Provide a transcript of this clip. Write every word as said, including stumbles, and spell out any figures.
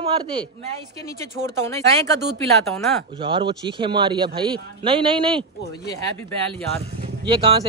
मार दे। मैं इसके नीचे छोड़ता हूँ ना, गाय का दूध पिलाता हूँ ना। यार वो चीखे मारी है भाई। नहीं नहीं नहीं, ओ ये है भी बैल यार। ये कहाँ से?